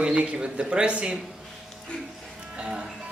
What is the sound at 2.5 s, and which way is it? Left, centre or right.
Music, centre.